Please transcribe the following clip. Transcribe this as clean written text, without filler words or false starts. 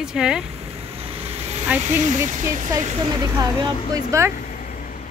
है। I think bridge के एक साइड से मैं दिखा रही हूँ आपको इस बार।